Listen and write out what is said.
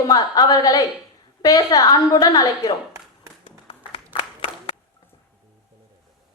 குமார் அவர்களை பேச அன்புடன் அழைக்கிறோம்.